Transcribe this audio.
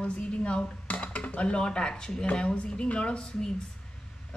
Was eating out a lot actually, and I was eating a lot of sweets.